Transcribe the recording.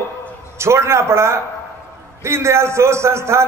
छोड़ना पड़ा। दीनदयाल शोध संस्थान।